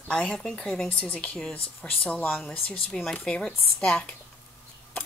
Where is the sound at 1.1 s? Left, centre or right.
Left.